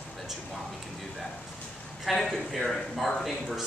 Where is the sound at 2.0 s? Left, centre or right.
Centre.